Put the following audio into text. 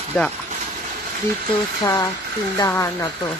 Isda dito sa tindahan na to.